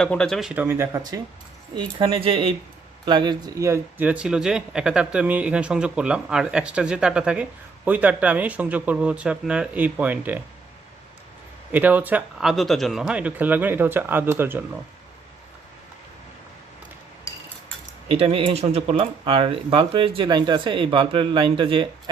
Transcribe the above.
কোনটা যাবে সেটাও আমি দেখাচ্ছি। এইখানে যে এই প্লাগের যেটা ছিল, যে একটা তার তো আমি এখানে সংযোগ করলাম, আর এক্সট্রা যে তারটা থাকে ওই তারটা আমি সংযোগ করব হচ্ছে আপনার এই পয়েন্টে। এটা হচ্ছে আর্দ্রতার জন্য, হ্যাঁ একটু খেয়াল রাখবেন, এটা হচ্ছে আর্দ্রতার জন্য। এটা আমি এখানে সংযোগ করলাম। আর বাল্বের যে লাইনটা আছে, এই বাল্বের লাইনটা যে